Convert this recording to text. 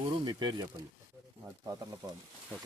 ఊరు, మీ పేరు చెప్పండి. మాది పాతర్లపాడు. ఓకే.